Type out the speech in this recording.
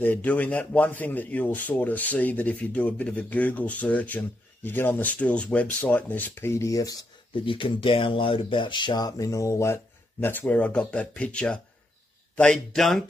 They're doing that. One thing that you'll sort of see that if you do a bit of a Google search and you get on the Stihl's website and there's PDFs that you can download about sharpening and all that, and that's where I got that picture. They don't